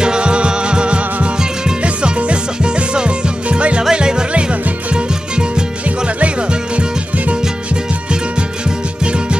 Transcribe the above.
Eso, eso, eso. Baila, baila, Eduardo Leiva. Nicolás Leiva.